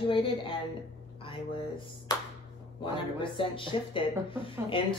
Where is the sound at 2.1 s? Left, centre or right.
Centre.